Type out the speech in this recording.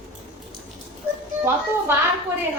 কতবার করে।